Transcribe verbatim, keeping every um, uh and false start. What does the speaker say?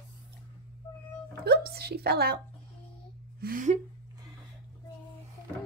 Oops, she fell out.